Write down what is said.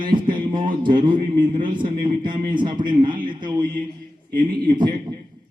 લાઈફસ્ટાઈલમાં જરૂરી મિનરલ્સ અને વિટામિન્સ આપણે ના લેતા હોઈએ, એની ઇફેક્ટ.